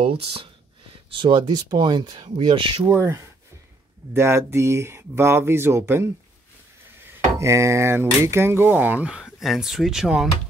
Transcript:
Volts. So at this point we are sure that the valve is open, and we can go on and switch on.